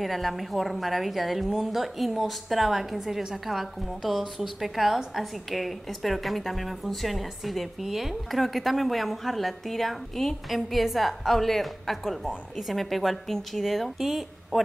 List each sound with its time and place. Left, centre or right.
0.0 s a woman's voice: centre
14.5 s speech: left